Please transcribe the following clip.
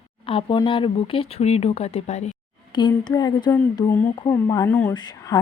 আপনার বুকে ছুরি ঢোকাতে পারে, কিন্তু একজন দুমুখো মানুষ।